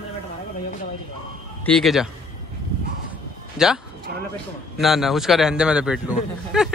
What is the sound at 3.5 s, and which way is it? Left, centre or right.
Speech, centre.